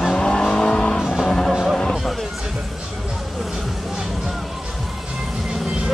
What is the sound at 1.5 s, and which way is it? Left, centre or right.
Music, centre.